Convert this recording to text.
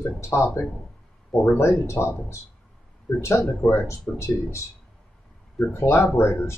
Topic or related topics, your technical expertise, your collaborators.